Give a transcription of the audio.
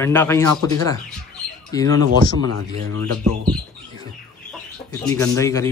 डंडा कहीं आपको दिख रहा है? ये इन्होंने वॉशरूम बना दिया है, इन्होंने डब्बों को। देखिए इतनी गंदगी करी।